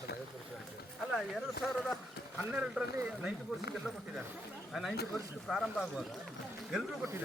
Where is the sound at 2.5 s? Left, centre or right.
Centre.